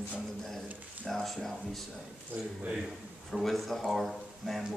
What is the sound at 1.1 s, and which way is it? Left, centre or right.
Speech, centre.